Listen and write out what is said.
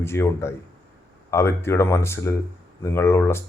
വിജയം ഉണ്ടായി. ആ വ്യക്തിയുടെ മനസ്സിൽ നിങ്ങളിലുള്ള.